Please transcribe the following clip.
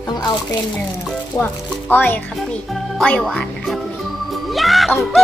ต้องเอาเป็นพวกอ้อยครับนี่อ้อยหวานนะครับนี่ ต้องกิน